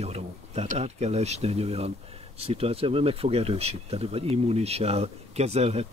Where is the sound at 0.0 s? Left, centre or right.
Right.